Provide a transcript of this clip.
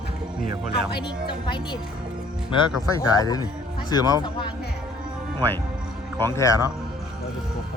นี่พ่อแหลม เอาไอ้นี่จงไปดิ เนื้อกับไฟฉายเลยนี่ซื้อมา สว่างแน่ ห่วยของแท้เนาะ